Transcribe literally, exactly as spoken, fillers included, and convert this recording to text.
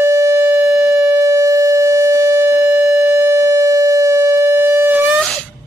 (no speech)